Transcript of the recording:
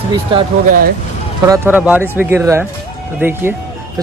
भी स्टार्ट हो गया है, थोड़ा थोड़ा बारिश भी गिर रहा है। तो देखिए। तो।